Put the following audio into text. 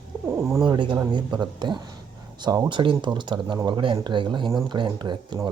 300 ಅಡಿಗೆಲ್ಲ ನೀರು ಬರುತ್ತೆ. So out ಸೈಡಿಂದ ತೋರಿಸ್ತಾ ಇರೋದು ನಾನು, ಒಳಗಡೆ ಎಂಟ್ರಿ ಆಗಿಲ್ಲ, ಇನ್ನೊಂದು ಕಡೆ ಎಂಟ್ರಿ ಆಗ್ತೀನಿ.